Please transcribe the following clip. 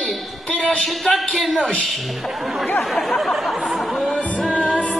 Teraz się takie nosi.